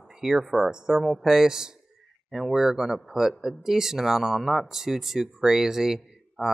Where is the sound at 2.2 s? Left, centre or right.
Centre.